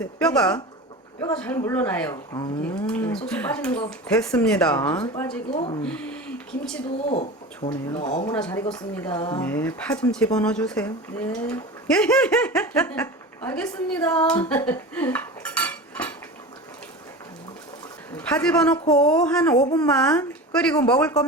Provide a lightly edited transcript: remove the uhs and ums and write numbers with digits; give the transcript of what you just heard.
뼈가 뼈가 잘 물러나요. 이렇게 쏙쏙 빠지는 거. 됐습니다. 쏙쏙 빠지고 김치도 좋네요. 너무나 잘 익었습니다. 네, 파 좀 집어넣어 주세요. 네. 알겠습니다. 파 집어넣고 한 5분만 끓이고 먹을 겁니다.